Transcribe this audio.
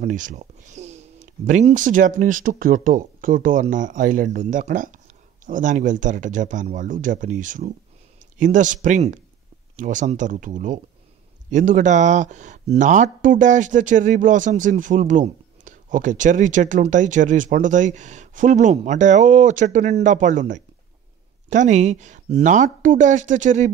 జపనీస్లో. Brings Japanese to Kyoto. Kyoto అన్న island ఉంది అక్కడ, దానికి వెళ్తారట జపాన్ వాళ్ళు, జపనీసులు. In the spring, వసంత ఋతువులో. ఎందుకట? Not to dash the cherry blossoms in full bloom. Okay, cherry చెట్లు ఉంటాయి, చెర్రీస్ పండుతాయి, ఫుల్ బ్లూమ్ అంటే ఓ చెట్టు నిండా పళ్ళు ఉన్నాయి. కానీ not to dash the cherry.